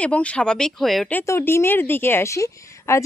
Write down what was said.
এবং স্বাভাবিক হয়ে ওঠে। তো ডিমের দিকে আসি।